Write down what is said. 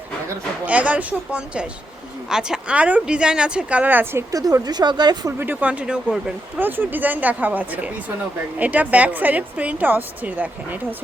1150। 1150। আচ্ছা, আরও ডিজাইন আছে, কালার আছে, একটু ধৈর্য সহকারে full video continue করবেন। প্রচুর ডিজাইন দেখাবো আজকে। এটা ব্যাক সাইডের প্রিন্টটা অস্থির দেখেন, এটা হচ্ছে।